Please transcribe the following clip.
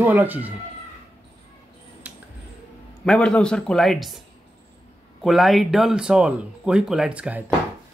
दो अलग चीज़ है। मैं बोलता हूँ sir colloids, colloidal sol को ही कोलाइड्स कहा जाता है।